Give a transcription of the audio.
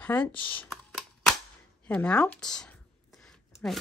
Punch him out right